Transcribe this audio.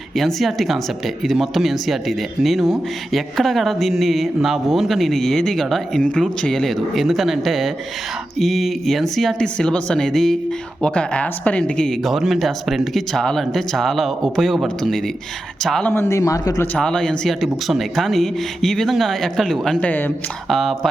NCERT కాన్సెప్టే ఇది, మొత్తం ఎన్సీఆర్టీదే. నేను ఎక్కడ కూడా దీన్ని నా ఓన్గా నేను ఏది కూడా ఇంక్లూడ్ చేయలేదు. ఎందుకనంటే ఈ ఎన్సీఈఆర్టీ సిలబస్ అనేది ఒక ఆస్పిరెంట్కి, గవర్నమెంట్ ఆస్పిరెంట్కి చాలా అంటే చాలా ఉపయోగపడుతుంది. ఇది చాలామంది మార్కెట్లో చాలా ఎన్సీఈఆర్టీ బుక్స్ ఉన్నాయి, కానీ ఈ విధంగా ఎక్కడ లేవు. అంటే.